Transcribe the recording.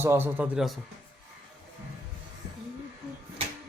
আসো আসো, তাড়াতাড়ি আসো।